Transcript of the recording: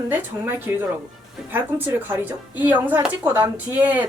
근데 정말 길더라고요. 발꿈치를 가리죠? 이 영상을 찍고 난 뒤에.